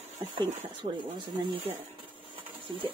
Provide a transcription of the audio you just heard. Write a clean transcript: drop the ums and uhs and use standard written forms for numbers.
I think that's what it was. And then you get